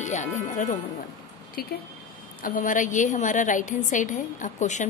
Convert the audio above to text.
ये आ गया हमारा रोमन 1। ठीक है, अब हमारा ये हमारा right hand side है। आप क्वेश्चन।